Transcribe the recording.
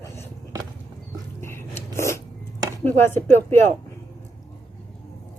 นึกว่าสิเปรี้ยวๆ